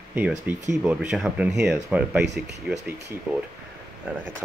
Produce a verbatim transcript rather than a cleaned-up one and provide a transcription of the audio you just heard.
A U S B keyboard, which I have done here. It's quite a basic U S B keyboard, and I can type.